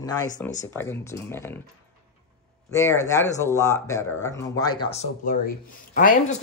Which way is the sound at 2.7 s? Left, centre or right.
Centre.